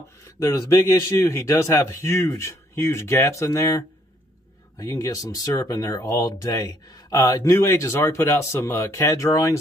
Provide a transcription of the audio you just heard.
There's a big issue. He does have huge, huge gaps in there. You can get some syrup in there all day. NewAge has already put out some CAD drawings.